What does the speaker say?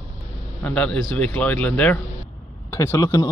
And that is the vehicle idling there. Okay, so looking